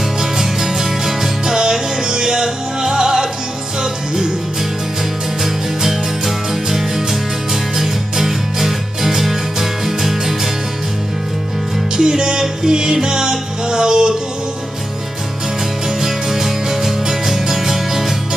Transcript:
会える約束。綺麗な顔と。